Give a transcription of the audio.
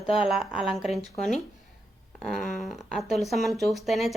అలా అలంకరించుకొని ఆ తులసమ్మను చూస్తేనే.